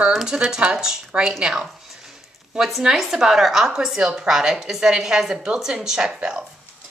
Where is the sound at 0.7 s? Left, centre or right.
Centre.